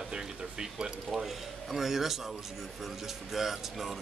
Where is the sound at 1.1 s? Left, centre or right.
Centre.